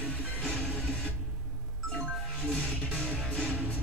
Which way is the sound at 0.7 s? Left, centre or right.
Left.